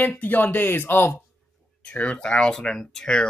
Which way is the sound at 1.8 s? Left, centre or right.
Left.